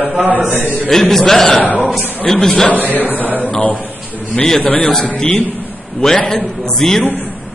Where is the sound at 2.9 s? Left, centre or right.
Left.